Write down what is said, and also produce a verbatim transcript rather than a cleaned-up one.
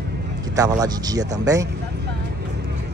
Que tava lá de dia também.